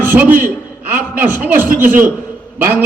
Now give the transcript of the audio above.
ছবি, আপনার সমস্ত কিছু বাংলা।